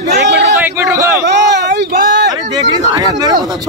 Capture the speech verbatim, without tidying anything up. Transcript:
एक मिनट रुको, एक मिनट रुको। अरे देख रही, अरे मेरे को तो।